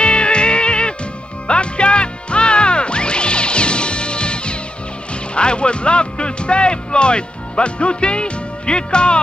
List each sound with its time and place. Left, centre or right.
0.0 s music: left